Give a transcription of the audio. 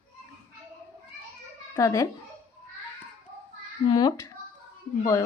তাদের মোট বয়স।